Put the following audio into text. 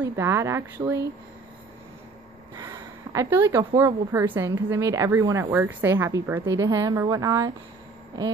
Bad, actually. I feel like a horrible person because I made everyone at work say happy birthday to him or whatnot.